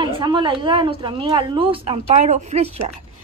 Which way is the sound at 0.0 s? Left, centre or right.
Centre.